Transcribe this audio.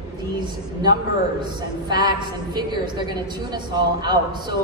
These numbers and facts and figures, they're going to tune us all out. So.